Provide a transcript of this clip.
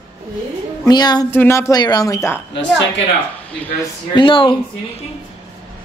Mia, do not play around like that. Let's check it out. You guys hear No. anything? See anything?